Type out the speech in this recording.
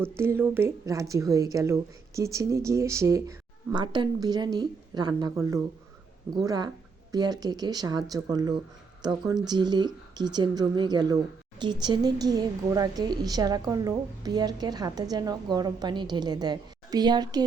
লোভে রাজি হয়ে গেল। কিচেনে গিয়ে সে মাটন বিরিয়ানি রান্না করলো। গোরা পিয়ারকেকে সাহায্য করলো। তখন ঝিলিক কিচেন রুমে গেল। কিচেনে গিয়ে গোরাকে ইশারা করলো পিয়ারকের হাতে যেন গরম পানি ঢেলে দেয়। পিয়ারকে।